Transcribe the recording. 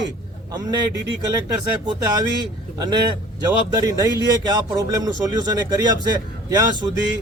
અમને DD collector સાહેબ પોતે આવી અને જવાબદારી નહીં લે કે આ પ્રોબ્લેમનું સોલ્યુશન એ કરી આપશે, ત્યાં સુધી.